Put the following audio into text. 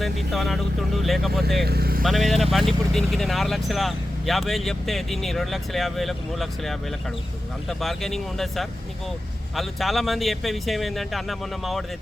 ఎంత ఇస్తామని అడుగుతుండు. లేకపోతే మనం ఏదైనా బండి ఇప్పుడు దీనికి నేను 6,50,000 చెప్తే దీన్ని 2,50,000కు 3,50,000కు అడుగుతుండు. అంత బార్గెనింగ్ ఉండదు సార్. మీకు వాళ్ళు చాలామంది చెప్పే విషయం ఏంటంటే, అన్న మొన్న మావాడు.